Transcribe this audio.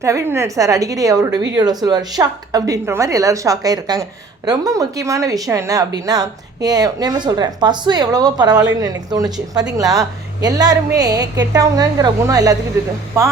Praveen sir அடிக்கடி அவரோட வீடியோவில் சொல்லுவார், ஷாக் அப்படின்ற மாதிரி எல்லோரும் ஷாக் ஆகிருக்காங்க. ரொம்ப முக்கியமான விஷயம் என்ன அப்படின்னா, என்ன சொல்கிறேன், பசு எவ்வளவோ பரவாயில்லன்னு எனக்கு தோணுச்சு. பார்த்தீங்களா, எல்லாருமே கெட்டவங்கங்கிற குணம் எல்லாத்துக்கும் இருக்குது.